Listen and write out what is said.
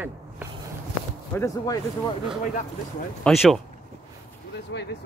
Wait, there's a way that this way. Are you sure? Well, there's a way this.